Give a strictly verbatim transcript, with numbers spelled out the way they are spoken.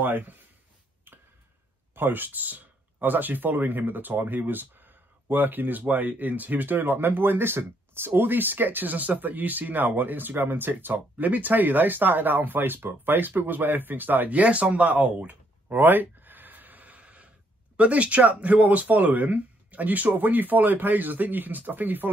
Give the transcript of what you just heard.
My posts. I was actually following him at the time. He was working his way into, he was doing like, remember when, listen, all these sketches and stuff that you see now on Instagram and TikTok, let me tell you, they started out on Facebook. Facebook was where everything started. Yes, I'm that old, all right? But this chap who I was following, and you sort of, when you follow pages, I think you can, I think you follow